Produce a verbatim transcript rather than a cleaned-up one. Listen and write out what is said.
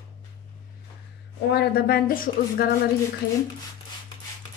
O arada ben de şu ızgaraları yıkayayım.